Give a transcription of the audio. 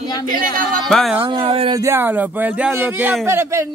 Vaya, vamos a ver el diablo. Pues el diablo que...